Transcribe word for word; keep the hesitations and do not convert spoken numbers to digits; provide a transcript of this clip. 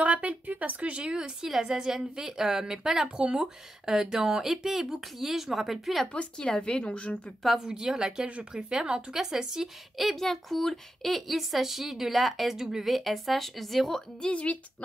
Me rappelle plus parce que j'ai eu aussi la Zacian V, euh, mais pas la promo, euh, dans Épée et Bouclier. Je me rappelle plus la pose qu'il avait, donc je ne peux pas vous dire laquelle je préfère. Mais en tout cas, celle-ci est bien cool et il s'agit de la S W S H zéro dix-huit.